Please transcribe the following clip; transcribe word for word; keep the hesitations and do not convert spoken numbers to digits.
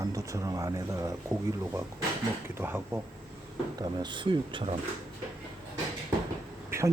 만두처럼 안에다가 고기를 넣어갖고 먹기도 하고, 그다음에 수육처럼. 편.